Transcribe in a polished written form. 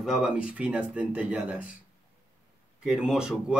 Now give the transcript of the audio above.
Mis finas centelladas. Qué hermoso.